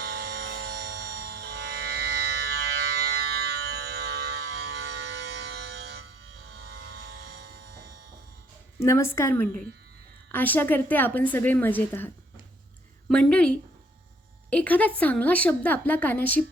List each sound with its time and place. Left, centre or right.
0.0 s music: right
3.2 s fire alarm: right
5.6 s music: right
6.4 s a sound: right
8.8 s a woman's voice: centre